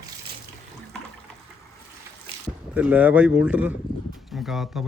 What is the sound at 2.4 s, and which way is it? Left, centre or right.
A man's voice, centre.